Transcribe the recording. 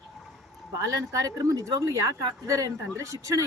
ಬಾಲನ್ ಕಾರ್ಯಕ್ರಮ ನಿಜವಾಗ್ಲೂ ಯಾಕೆ ಹಾಕ್ತಿದ್ದಾರೆ ಅಂತಂದ್ರೆ ಶಿಕ್ಷಣ.